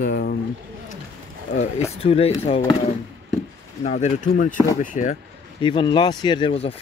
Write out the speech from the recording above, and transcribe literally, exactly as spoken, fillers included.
Um, uh, it's too late, so um, now there are too much rubbish here. Even last year there was a